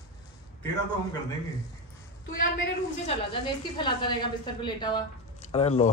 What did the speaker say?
तेरा तो हम कर देंगे। तू यार मेरे रूम से चला जा, नेस्ती फैलाता रहेगा बिस्तर पे लेटा हुआ। अरे लो।